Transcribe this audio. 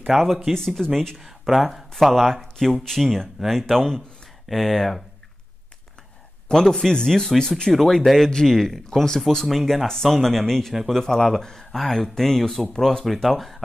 Ficava aqui simplesmente para falar que eu tinha, né? Então, quando eu fiz isso, isso tirou a ideia de como se fosse uma enganação na minha mente, né? Quando eu falava, ah, eu tenho, eu sou próspero e tal,